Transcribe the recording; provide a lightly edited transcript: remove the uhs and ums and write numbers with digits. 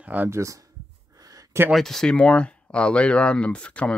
I just can't wait to see more later on in the coming